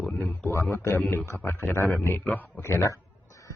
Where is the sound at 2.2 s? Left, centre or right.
Left.